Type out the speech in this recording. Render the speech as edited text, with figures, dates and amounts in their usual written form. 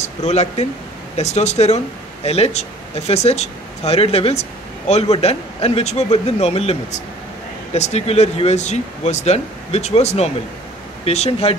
Prolactin, testosterone, LH, FSH, thyroid levels, all were done and which were within normal limits. Testicular USG was done, which was normal. Patient had